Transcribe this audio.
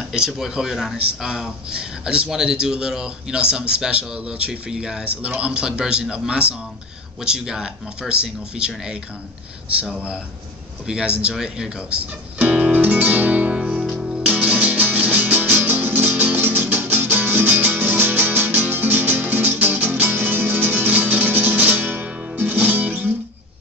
It's your boy Kobe Uranes. I just wanted to do a little, something special, a little treat for you guys, a little unplugged version of my song, What You Got, my first single featuring Akon. So, hope you guys enjoy it. Here it goes.